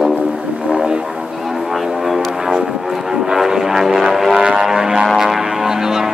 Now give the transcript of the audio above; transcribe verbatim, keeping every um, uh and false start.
(no speech)